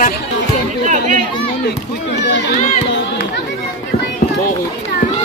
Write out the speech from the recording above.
Bakit?